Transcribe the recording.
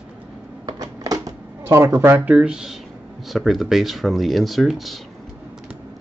Atomic Refractors. Separate the base from the inserts.